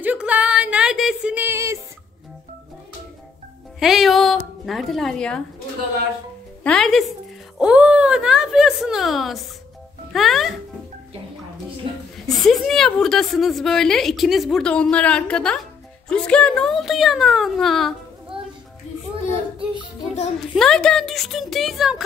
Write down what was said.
Çocuklar neredesiniz? Heyo. Neredeler ya? Buradalar. Neredesin? Oo, ne yapıyorsunuz? Ha? Gel kardeşler. Siz niye buradasınız böyle? İkiniz burada, onlar arkada. Rüzgar, ne oldu yanağına? Düştü. Nereden düştün teyzem?